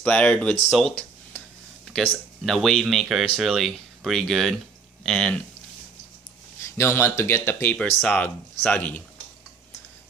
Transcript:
Splattered with salt because the Wavemaker is really pretty good and you don't want to get the paper soggy.